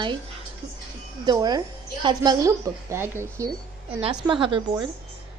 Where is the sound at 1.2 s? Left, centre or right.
Centre.